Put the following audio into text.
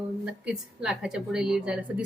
नक्कीच लाखाच्या पुढे लीड जाईल असं.